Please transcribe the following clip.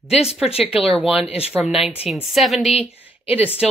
This particular one is from 1970. It is still